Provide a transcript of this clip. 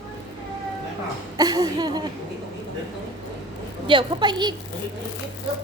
ได้เปล่า เหยียบเข้าไปอีก